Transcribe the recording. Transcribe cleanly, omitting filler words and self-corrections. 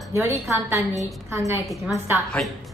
より簡単に考えてきました。はい。